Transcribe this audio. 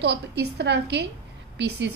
तो आप इस तरह के पीसेस।